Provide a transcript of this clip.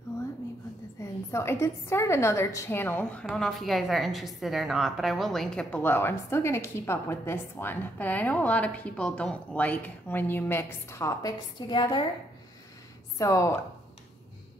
Let me put this in. So I did start another channel. I don't know if you guys are interested or not, but I will link it below. I'm still gonna keep up with this one, but I know a lot of people don't like when you mix topics together. So